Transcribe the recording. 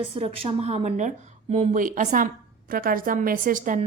सुरक्षा महामंडळ, मुंबई असा प्रकारचा मेसेज त्यांना.